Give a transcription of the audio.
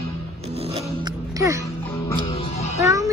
Here.